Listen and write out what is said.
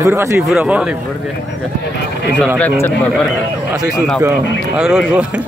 Libur pas libur apa? Libur dia. Idolaku. Masuk surga. Ayo.